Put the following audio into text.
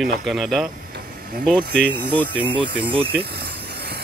Na Canada. Mbote, mbote, mbote, mbote.